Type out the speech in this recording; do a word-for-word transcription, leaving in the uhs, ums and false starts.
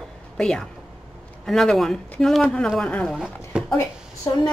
But yeah, another one, another one, another one, another one. Okay, so now.